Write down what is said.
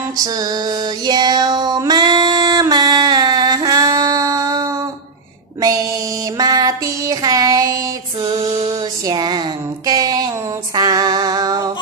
只有妈妈好，没妈的孩子像根草。